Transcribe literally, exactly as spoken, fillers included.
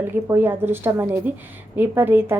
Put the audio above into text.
తొలగిపోయి అదృష్టం అనేది విపరీతంగా.